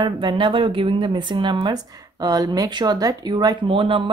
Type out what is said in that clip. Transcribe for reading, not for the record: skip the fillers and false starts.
Whenever you're giving the missing numbers, make sure that you write more numbers.